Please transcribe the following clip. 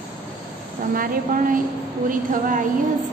તમારે પણ પૂરી થવા આવી હશે.